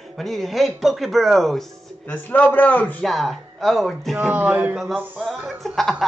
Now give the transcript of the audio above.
Maar nu, hey Pokébros! De Slowbros! Ja. Oh, damn, ik was al fout.